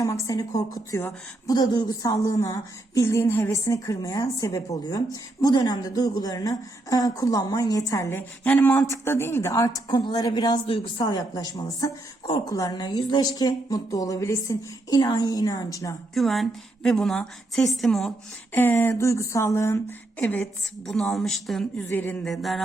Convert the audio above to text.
Seni korkutuyor. Bu da duygusallığına, bildiğin hevesini kırmaya sebep oluyor. Bu dönemde duygularını kullanman yeterli. Yani mantıklı değil de artık konulara biraz duygusal yaklaşmalısın. Korkularına yüzleş ki mutlu olabilesin. İlahi inancına güven ve buna teslim ol. Duygusallığın, evet, bunalmışlığın üzerinde.